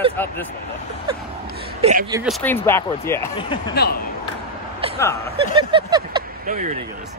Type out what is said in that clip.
That's up this way, though. Yeah, if your screen's backwards, yeah. No. Nah. Don't be ridiculous.